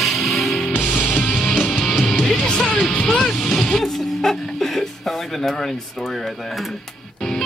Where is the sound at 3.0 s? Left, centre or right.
Centre.